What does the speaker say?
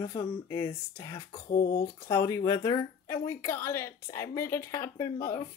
One of them is to have cold, cloudy weather, and we got it. I made it happen, mother.